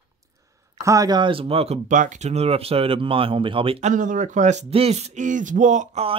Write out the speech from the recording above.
Hi guys, and welcome back to another episode of My Hornby Hobby and another request. This is what I